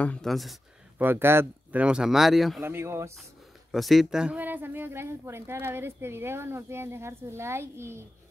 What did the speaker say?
Entonces, por acá tenemos a Mario. Hola, amigos. Rosita. Muy buenas, amigos, gracias por entrar a ver este video. No olviden dejar su like y